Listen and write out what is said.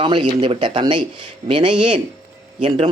இருந்துவிட்ட தன்னை வினையேன் என்றும்.